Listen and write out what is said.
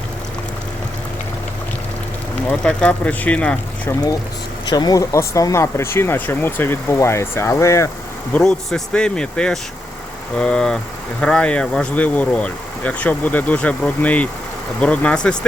Отака причина, чому основна причина, чому це відбувається. Але бруд в системі теж грає важливу роль. Якщо буде дуже брудна система,